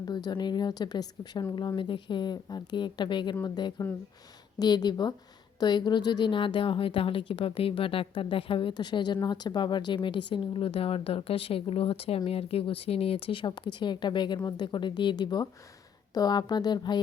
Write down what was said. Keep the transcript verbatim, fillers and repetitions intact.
দুজনেরই হচ্ছে প্রেসক্রিপশনগুলো আমি দেখে আর কি একটা ব্যাগের মধ্যে এখন দিয়ে দিব। তো এগুলো যদি না দেওয়া হয় তাহলে কীভাবেই বা ডাক্তার দেখাবে, তো সেই জন্য হচ্ছে বাবার যে মেডিসিনগুলো দেওয়ার দরকার সেগুলো হচ্ছে আমি আর কি গুছিয়ে নিয়েছি, সব কিছু একটা ব্যাগের মধ্যে করে দিয়ে দিব। তো আপনাদের ভাই।